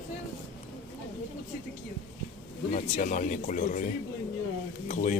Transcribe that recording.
Національні кольори. Клеймо.